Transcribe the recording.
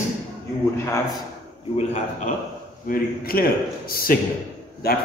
You will have a very clear signal. That